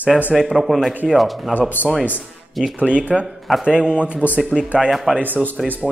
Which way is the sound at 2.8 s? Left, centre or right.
Right.